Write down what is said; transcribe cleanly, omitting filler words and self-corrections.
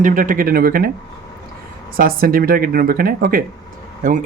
সেন্টিমিটারটা কেটে নেবো এখানে, 4 সেন্টিমিটার কেটে নেবো এখানে, ওকে। এবং